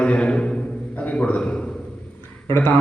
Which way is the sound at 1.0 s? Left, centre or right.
Left.